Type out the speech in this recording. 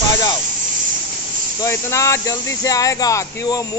आ जाओ, तो इतना जल्दी से आएगा कि वो।